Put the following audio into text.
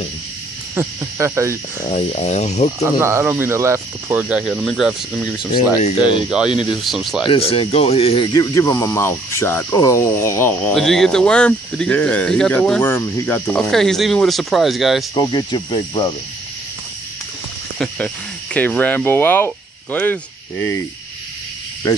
I unhooked him. I don't mean to laugh at the poor guy here. Let me give you some slack. There you go. All you need is some slack. Listen, go here. Give him a mouth shot. Oh. Did you get the worm? Did he get the worm? He got the worm. Okay, he's leaving with a surprise, guys. Go get your big brother. Okay, Rambo out. Glaze. Hey.